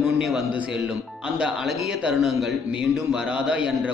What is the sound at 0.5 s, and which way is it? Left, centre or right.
Speech, centre.